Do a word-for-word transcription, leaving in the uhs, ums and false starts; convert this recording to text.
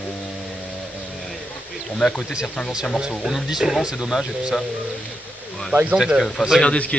on, on met à côté certains anciens morceaux. On nous le dit souvent, c'est dommage et tout ça. Par exemple, Peut-être que, enfin, Regardez ce qui